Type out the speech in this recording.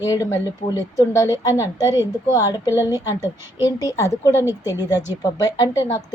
7 మల్లెపూలు ఎత్తుండాలి అని అంటారు ఎందుకో ఆడపిల్లల్ని అంటది. ఏంటి అది కూడా నీకు తెలీదా జీపబ్బాయి అంటే నాకు.